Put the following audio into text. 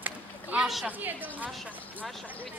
Аша, Аша, Аша, уйди.